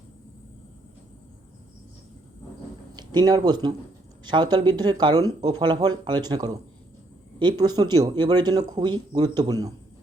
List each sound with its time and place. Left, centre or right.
2.9 s speech: centre